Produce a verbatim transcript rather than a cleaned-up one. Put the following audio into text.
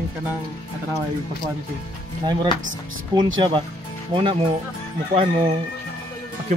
Kanang atanawa pagkuan siya. Nay murag spoon siya ba. Mo na mo mo kuan mo.